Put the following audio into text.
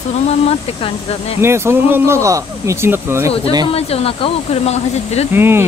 そのまんまって感じだね。ね、そのまんまが道になったんだね、ここね。城下町の中を車が走ってるっていう。